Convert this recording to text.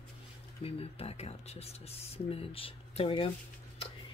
Let me move back out just a smidge. There we go.